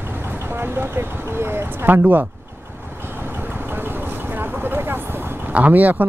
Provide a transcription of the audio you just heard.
পান্ডুয়া। আমি এখন